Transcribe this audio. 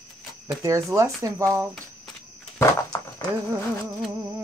But there's lust involved. Ooh.